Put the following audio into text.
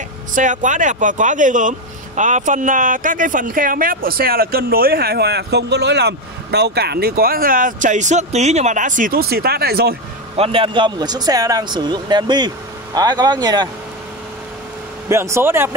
Xe quá đẹp và quá ghê gớm. Các cái phần khe mép của xe là cân đối hài hòa, không có lỗi lầm. Đầu cản thì có chảy xước tí nhưng mà đã xì tút xì tát lại rồi. Còn đèn gầm của chiếc xe đang sử dụng đèn bi. Đấy, các bác nhìn này. Biển số đẹp.